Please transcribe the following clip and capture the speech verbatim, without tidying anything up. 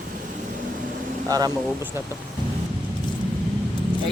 Para maubos na to.